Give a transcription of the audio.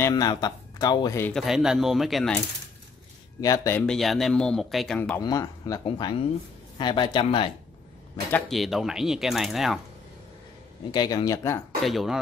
Em nào tập câu thì có thể nên mua mấy cây này. Ra tiệm bây giờ anh em mua một cây cần bọng á, là cũng khoảng 200-300 rồi. Mà chắc gì độ nảy như cây này thấy không? Cái cây cần Nhật á, cho dù nó.